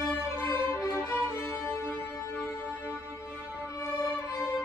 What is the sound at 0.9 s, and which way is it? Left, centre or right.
Music, left.